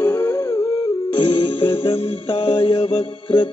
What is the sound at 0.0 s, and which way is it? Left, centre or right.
Music, left.